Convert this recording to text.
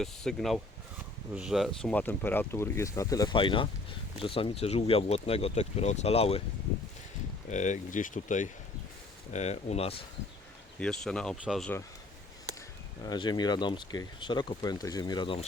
Jest sygnał, że suma temperatur jest na tyle fajna, że samice żółwia błotnego, te, które ocalały gdzieś tutaj u nas jeszcze na obszarze ziemi radomskiej, szeroko pojętej ziemi radomskiej.